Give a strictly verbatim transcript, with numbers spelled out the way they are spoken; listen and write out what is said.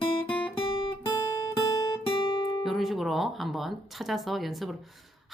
이런 식으로 한번 찾아서 연습을.